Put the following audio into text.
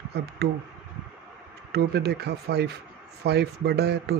अब 2 पे देखा 5, 5 बड़ा है 2।